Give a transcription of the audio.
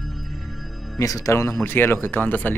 Me asustaron unos murciélagos que acaban de salir.